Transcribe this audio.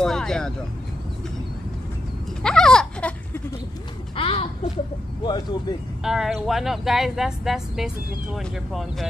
You can't jump. What is too big? All right, one up, guys. That's basically 200 pounds right